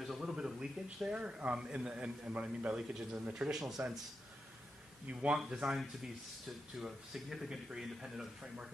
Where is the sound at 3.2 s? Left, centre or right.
Right.